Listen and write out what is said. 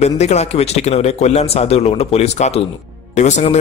ബന്ദികളാക്കി വെച്ചിരിക്കുന്നവരെ കൊല്ലാൻ സാധ്യതയുള്ളതുകൊണ്ട് പോലീസ് കാത്തുനിന്നു. ദിവസങ്ങൾ.